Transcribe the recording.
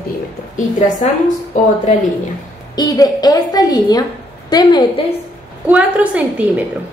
Y trazamos otra línea. Y de esta línea te metes 4 centímetros.